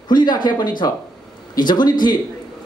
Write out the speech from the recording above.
खुलिराखेका पनि छ, हिजो पनि थिए।